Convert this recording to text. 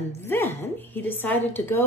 And then he decided to go